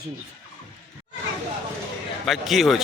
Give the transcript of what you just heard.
ভাই, কি হয়েছে?